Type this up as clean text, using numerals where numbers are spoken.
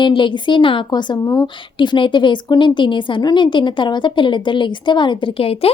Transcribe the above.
నేను లెగిసి నా కోసము టిఫిన్ అయితే వేసుకుని నేను తినేసాను. నేను తిన్న తర్వాత పిల్లలిద్దరు లెగిస్తే వాళ్ళిద్దరికి అయితే.